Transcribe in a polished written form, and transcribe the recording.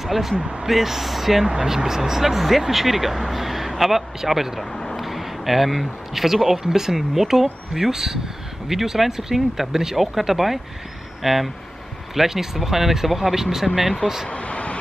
Alles ein bisschen, nein, nicht ein bisschen, es ist alles sehr viel schwieriger. Aber ich arbeite dran. Ich versuche auch ein bisschen Moto-Views, Videos reinzukriegen. Da bin ich auch gerade dabei. Vielleicht nächste Woche, Ende nächste Woche habe ich ein bisschen mehr Infos.